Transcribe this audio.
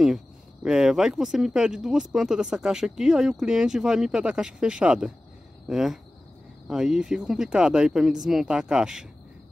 Vai que você me pede duas plantas dessa caixa aqui, aí o cliente vai me pedir a caixa fechada, né? Aí fica complicado aí para me desmontar a caixa.